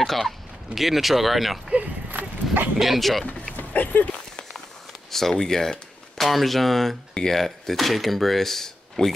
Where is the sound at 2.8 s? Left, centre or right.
Centre.